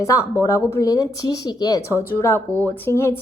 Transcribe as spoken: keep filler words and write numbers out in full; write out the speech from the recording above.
그래서 뭐라고 불리는? 지식의 저주라고 칭해.